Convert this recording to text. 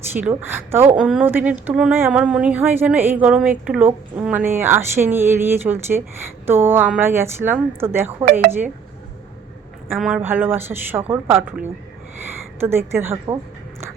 ছিল। তাও অন্য দিনের তুলনায় আমার মনে হয় যেন এই গরমে একটু লোক মানে আসেনি, এড়িয়ে চলছে। তো আমরা গেছিলাম। তো দেখো এই যে আমার ভালোবাসার শহর পাটুলি, তো দেখতে থাকো।